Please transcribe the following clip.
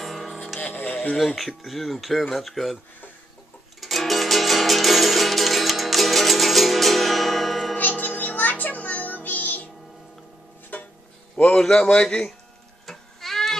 She's in tune. That's good. Hey, can we watch a movie? What was that, Mikey?